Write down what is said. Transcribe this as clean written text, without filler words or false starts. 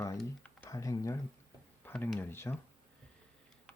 8행렬, 8행렬이죠.